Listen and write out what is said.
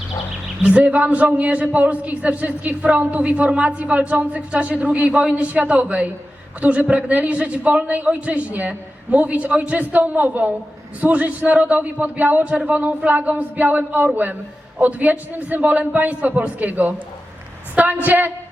Wzywam żołnierzy polskich ze wszystkich frontów i formacji walczących w czasie II wojny światowej, którzy pragnęli żyć w wolnej ojczyźnie, mówić ojczystą mową, służyć narodowi pod biało-czerwoną flagą z białym orłem, odwiecznym symbolem państwa polskiego. Stańcie!